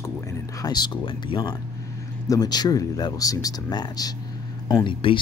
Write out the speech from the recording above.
School and in high school and beyond. The maturity level seems to match. Only